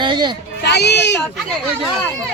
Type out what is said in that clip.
ताई.